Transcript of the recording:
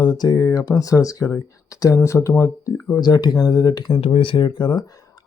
ते आपण सर्च केलं आहे, तर त्यानुसार तुम्हाला ज्या ठिकाणी त्या ठिकाणी तुम्ही सिलेक्ट करा.